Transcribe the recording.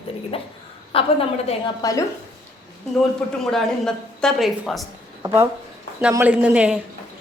ഇരിക്കുന്നത്. അപ്പോൾ നമ്മുടെ തേങ്ങാപ്പാലും നൂൽപുട്ടും കൂടാണ് ഇന്നത്തെ ബ്രേക്ക്ഫാസ്റ്റ്. അപ്പോൾ നമ്മളിന്ന്.